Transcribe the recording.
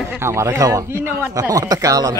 আমারে খাওয়া, আমারটা কালার।